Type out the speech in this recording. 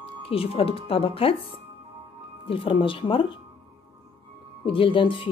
كيجيو في هذوك الطبقات ديال الفرماج أحمر وديال dinde.